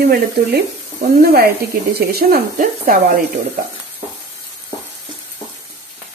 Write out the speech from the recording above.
വെളുത്തുള്ളി ഒന്ന് വഴറ്റി കിട്ടിയ ശേഷം നമുക്ക് സവാള ഇട്ട് കൊടുക്കാം.